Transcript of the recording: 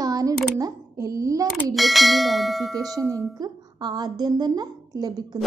ഞാനിടുന്ന എല്ലാ വീഡിയോസിന്റെയും നോട്ടിഫിക്കേഷൻ നിങ്ങൾക്ക് ആദ്യം തന്നെ ലഭിക്കുന്നു.